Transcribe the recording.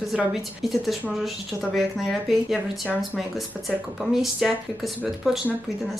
Zrobić i ty też możesz, życzę tobie jak najlepiej. Ja wróciłam z mojego spacerku po mieście, tylko sobie odpocznę, pójdę na